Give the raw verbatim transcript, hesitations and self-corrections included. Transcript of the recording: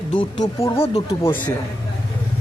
দুটো পূর্ব, দুটো পশ্চিম।